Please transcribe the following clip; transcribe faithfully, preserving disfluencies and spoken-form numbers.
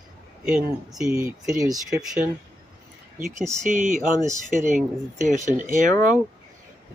in the video description. You can see on this fitting that there's an arrow.